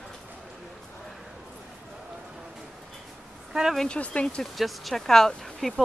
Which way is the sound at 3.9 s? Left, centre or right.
Left.